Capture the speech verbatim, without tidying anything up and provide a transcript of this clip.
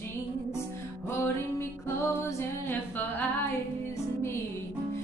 Jeans, holding me close and if our eyes meet.